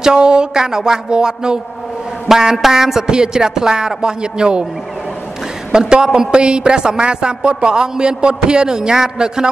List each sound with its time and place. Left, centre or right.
0.0 s a woman's voice: centre
5.7 s a woman's voice: centre